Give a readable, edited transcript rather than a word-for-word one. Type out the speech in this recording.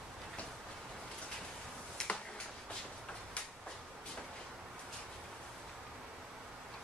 (no speech)